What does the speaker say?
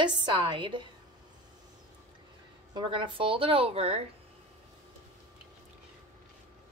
This side, and we're going to fold it over.